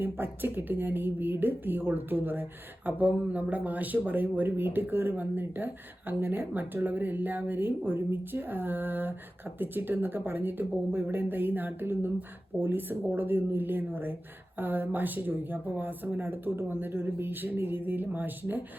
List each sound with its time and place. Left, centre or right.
0.0 s speech: right